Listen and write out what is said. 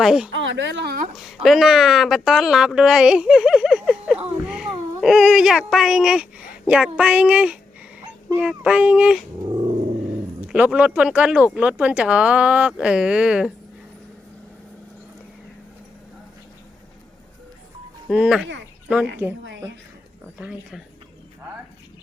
ไป อ๋อด้วยเหรอ ด้วยนาไปต้อนรับด้วย อ๋อด้วยเหรอ เอออยากไปไง อยากไปไง อยากไปไง ลบรถพ้นก้อนลูกรถพ้นจะออก เออ น่ะ นอนเกียร์ ไว้อะค่ะ เอาได้ค่ะ